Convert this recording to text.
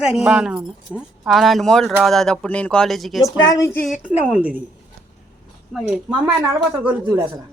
బాగానే ఉంది. అలాంటి మోడల్ రాదు అది. అప్పుడు నేను కాలేజీకి ఎప్పుడు నుంచి ఇట్లనే ఉంది ఇది. మరి మా అమ్మాయి నలబోతలు కొలుగు చూడు అసలు.